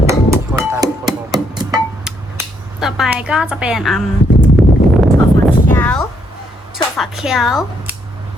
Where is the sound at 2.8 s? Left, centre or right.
Centre.